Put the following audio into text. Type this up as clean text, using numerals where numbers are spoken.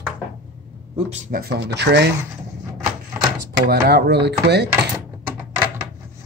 Oops, that fell in the tray. Let's pull that out really quick.